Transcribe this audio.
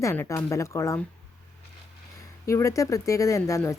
ഇതാണ് കേട്ടോ അമ്പലക്കുളം. ഇവിടുത്തെ പ്രത്യേകത എന്താണെന്ന് വെച്ചാൽ.